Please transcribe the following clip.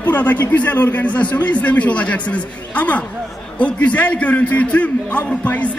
Buradaki güzel organizasyonu izlemiş olacaksınız. Ama o güzel görüntüyü tüm Avrupa izle.